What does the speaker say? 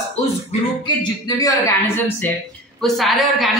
उस ग्रुप के जितने भी ऑर्गेनिजम्स है वो सारे ऑर्गेनिजम्स।